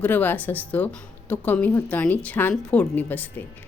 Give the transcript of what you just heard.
वास असतो तो कमी होतो आणि छान फोडणी बसते.